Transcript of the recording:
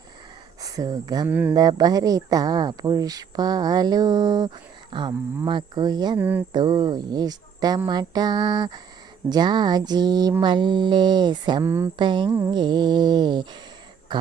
సుగంధభరిత పుష్పాలు అమ్మకు ఎంతో ఇష్టమట. జాజి మల్లె సంపంగి.